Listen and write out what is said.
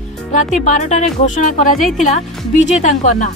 ରାତି 12ଟାରେ ଘୋଷଣା କରାଯାଇଥିଲା ବିଜେତାଙ୍କ ନାଁ।